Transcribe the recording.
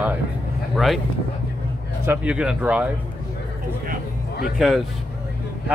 Right? Something you're going to drive? Because.